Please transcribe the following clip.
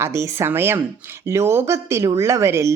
അതേസമയം ലോകത്തിലുള്ളവരെല്ലാം.